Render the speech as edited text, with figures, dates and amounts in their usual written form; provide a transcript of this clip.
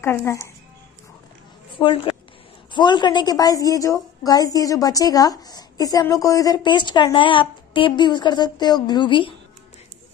करना है। फोल्ड करने के बाद ये जो गाइस ये जो बचेगा इसे हम लोग को इधर पेस्ट करना है। आप टेप भी यूज कर सकते हो, ग्लू भी।